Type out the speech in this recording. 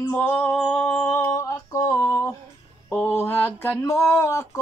Mo ako, o hagkan mo ako.